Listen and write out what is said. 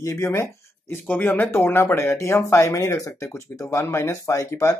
ये भी हमें, इसको भी हमें तोड़ना पड़ेगा, ठीक है, हम 5 में नहीं रख सकते कुछ भी, तो 1 माइनस 5 की पावर।